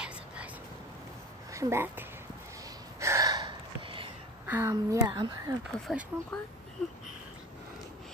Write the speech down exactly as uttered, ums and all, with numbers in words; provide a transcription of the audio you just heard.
What's up, guys? I'm back. Um, yeah, I'm not a professional climber.